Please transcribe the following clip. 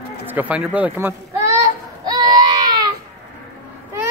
Let's go find your brother. Come on.